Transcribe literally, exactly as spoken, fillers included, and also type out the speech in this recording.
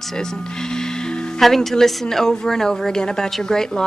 And having to listen over and over again about your great loss.